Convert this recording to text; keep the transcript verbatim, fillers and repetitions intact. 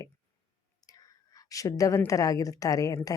ಶುದ್ಧವಂತರಾಗಿರ್ತಾರೆ ಅಂತ.